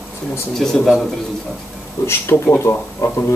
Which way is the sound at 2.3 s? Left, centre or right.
Left.